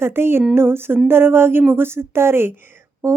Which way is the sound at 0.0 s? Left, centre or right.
Right.